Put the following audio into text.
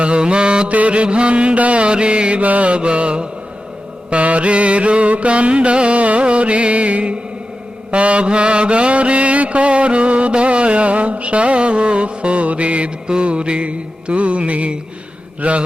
রহমতের ভান্ডারি বাবা পারের কান্ডারি, অভাগারে করো দয়া শাহ ফরিদপুরি তুমি।